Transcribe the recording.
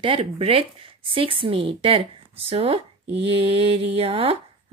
Breadth 6 meter. So area.